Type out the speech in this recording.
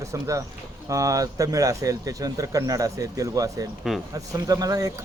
समजा तमिळ असेल, त्याच्यानंतर कन्नड असेल, तेलुगू असेल. आता समजा मला एक.